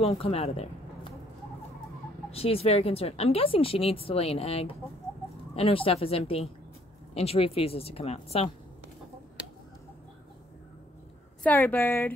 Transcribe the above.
Won't come out of there. She's very concerned. I'm guessing she needs to lay an egg, and her stuff is empty, and she refuses to come out. So, sorry, bird.